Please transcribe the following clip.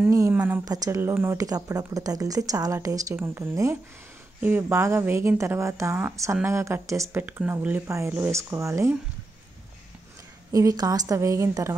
అన్నీ మనం పచ్చడిలో నోటికి అప్పుడప్పుడు తగిలితే చాలా టేస్టీగా ఉంటుంది. ఇవి బాగా వేగిన తర్వాత సన్నగా కట్ చేసి పెట్టుకున్న ఉల్లిపాయలు వేసుకోవాలి. ఇవి కాస్త వేగిన తర్వాత.